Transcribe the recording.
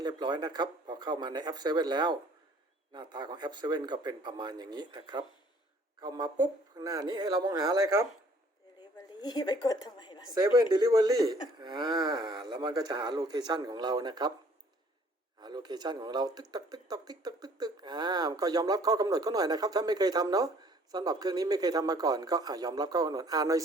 เรียบร้อยนะครับ พอเข้ามาในแอป7แล้ว หน้าตาของแอป7ก็เป็นประมาณอย่างนี้นะครับ เข้ามาปุ๊บข้างหน้านี้ให้เรามองหาอะไรครับ Delivery ไปกดทำไมล่ะ 7 Delivery แล้วมันก็จะหา location ของเรานะครับ หา location ของเราตึกตักตึกตักตึกตักตึกตึกก็ยอมรับข้อกำหนดเขาหน่อยนะครับ ถ้าไม่เคยทำเนาะสำหรับเครื่องนี้ไม่เคยทำมาก่อนก็ยอมรับข้อกำหนดอ่านหน่อย